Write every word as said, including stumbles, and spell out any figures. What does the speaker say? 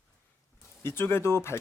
이쪽에도 발